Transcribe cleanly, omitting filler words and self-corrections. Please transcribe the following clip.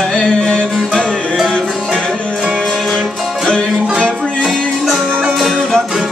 Man who never cared, playing every note.